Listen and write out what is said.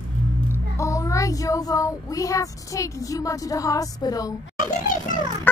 Alright, Yovo, we have to take Yuma to the hospital.